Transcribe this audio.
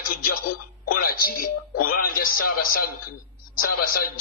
Tujja kukola ki? Kubanja Ssaabasajja.